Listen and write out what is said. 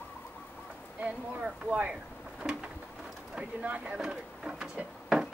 And more wire. I do not have another tip.